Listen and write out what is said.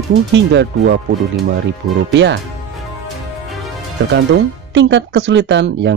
hingga Rp25.000, tergantung tingkat kesulitan yang